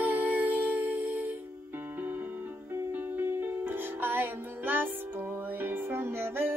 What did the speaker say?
I am the last boy from Neverland.